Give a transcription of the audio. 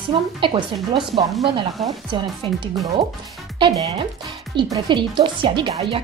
E questo è il Gloss Bomb nella colorazione Fenty Glow ed è il preferito sia di Gaia.